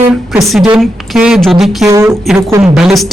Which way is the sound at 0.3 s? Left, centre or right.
Centre.